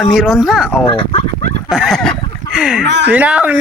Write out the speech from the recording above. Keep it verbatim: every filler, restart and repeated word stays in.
Meron nga, oh. Sinahong.